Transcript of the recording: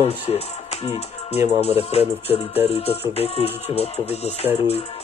Się i nie mam refrenów, przeliteruj to człowieku, życiem odpowiednio steruj.